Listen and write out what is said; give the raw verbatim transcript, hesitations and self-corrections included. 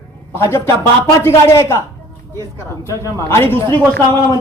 भाजपच्या बापाची गाडी आहे का? आणि दुसरी गोष्ट आम्हाला.